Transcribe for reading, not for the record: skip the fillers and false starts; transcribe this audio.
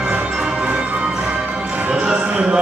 Почесної.